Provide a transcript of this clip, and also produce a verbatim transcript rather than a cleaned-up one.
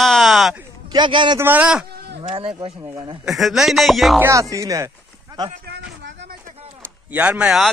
क्या कहना है तुम्हारा? मैंने कुछ नहीं कहना। नहीं नहीं ये क्या सीन है यार, मैं आ।